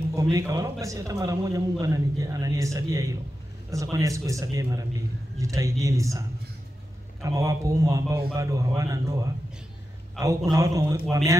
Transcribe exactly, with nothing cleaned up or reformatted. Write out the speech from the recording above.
Kukomeka walau basi hata mara moja, Mungu ananihesabia hilo. Sasa kwani asikuhesabie mara mbili? Jitahidini sana. Kama wapo humo ambao bado hawana ndoa au kuna watu wame.